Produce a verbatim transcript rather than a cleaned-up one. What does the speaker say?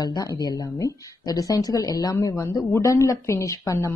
தான் இது எல்லாமே. இந்த டிசைன்ஸ்கள் எல்லாமே வந்து உடன்ல ஃபினிஷ் பண்ண.